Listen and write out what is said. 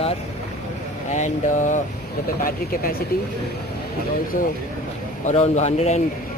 And the battery capacity is also around 100.